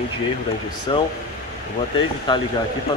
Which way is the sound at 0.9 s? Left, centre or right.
Left.